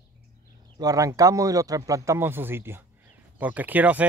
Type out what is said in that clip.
Lo arrancamos y lo trasplantamos en su sitio. Porque quiero hacer.